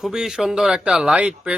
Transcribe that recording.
খুবই সুন্দর একটা লাইট।